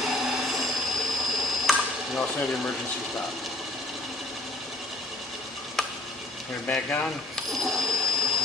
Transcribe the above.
You also have your emergency stop. Turn it back on.